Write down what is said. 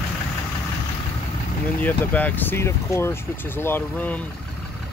And then you have the back seat, of course, which is a lot of room.